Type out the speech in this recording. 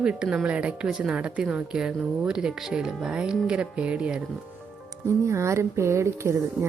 വിട്ട് നമ്മൾ ഇടയ്ക്ക് വെച്ച് നടത്തി നോക്കിയായിരുന്നു, ഒരു രക്ഷയില്ല, ഭയങ്കര പേടിയായിരുന്നു. ഇനി ആരും പേടിക്കരുത്.